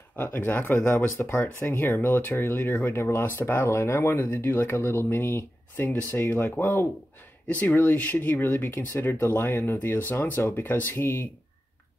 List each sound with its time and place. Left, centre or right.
0.1 s speech: left
1.3 s speech: centre
1.7 s speech: left